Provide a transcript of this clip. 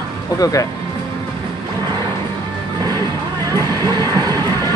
オッケーオッケー。